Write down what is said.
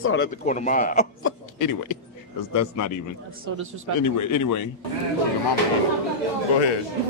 Saw it at the corner of my eye. I was like, anyway, that's not even. That's so disrespectful. Anyway, your mama. Go ahead.